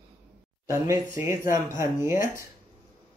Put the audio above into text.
Dann mit Sesam paniert.